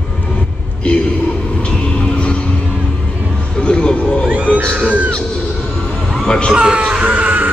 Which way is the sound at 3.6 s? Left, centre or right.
Centre.